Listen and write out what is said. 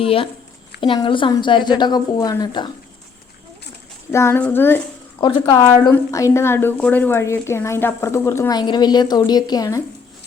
അപ്പം ഞങ്ങൾ സംസാരിച്ചിട്ടൊക്കെ പോവാണ് കേട്ടോ. ഇതാണ് ഇത് കുറച്ച് കാടും അതിന്റെ നടുവിൽ കൂടെ ഒരു വഴിയൊക്കെയാണ്. അതിന്റെ അപ്പുറത്തും ഇപ്പുറത്തും ഭയങ്കര വലിയ തൊടിയൊക്കെയാണ്.